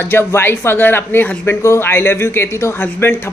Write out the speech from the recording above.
जब वाइफ अगर अपने हस्बैंड को I love you कहती तो हस्बैंड।